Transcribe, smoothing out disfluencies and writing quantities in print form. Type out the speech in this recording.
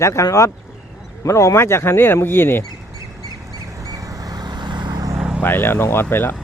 จัดการออส มันออกมาจากคันนี้นะเมื่อกี้นี่ ไปแล้วน้องออสไปแล้ว